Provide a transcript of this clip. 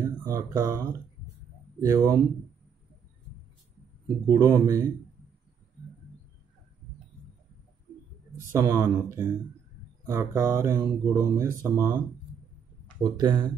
आकार एवं गुणों में समान होते हैं, आकार एवं गुणों में समान होते हैं।